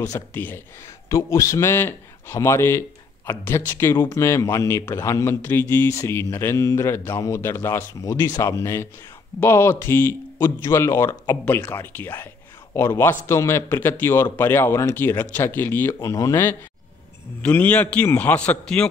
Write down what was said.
हो सकती है। तो उसमें हमारे अध्यक्ष के रूप में माननीय प्रधानमंत्री जी श्री नरेंद्र दामोदर दास मोदी साहब ने बहुत ही उज्ज्वल और अव्वल कार्य किया है और वास्तव में प्रकृति और पर्यावरण की रक्षा के लिए उन्होंने दुनिया की महाशक्तियों।